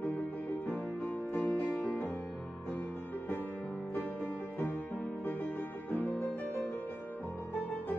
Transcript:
(no speech)